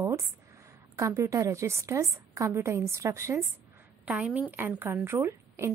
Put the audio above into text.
Codes, computer registers, computer instructions, timing and control,